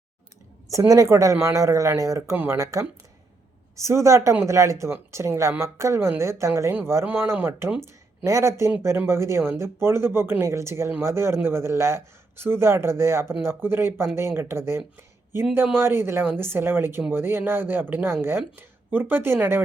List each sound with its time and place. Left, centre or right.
0.7 s speech: right
2.3 s speech: right
2.6 s speech: right